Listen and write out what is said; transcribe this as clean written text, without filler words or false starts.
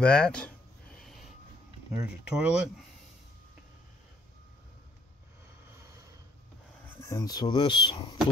That. There's your toilet. And so this